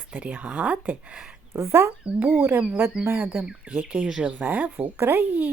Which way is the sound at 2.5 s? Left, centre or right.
Right.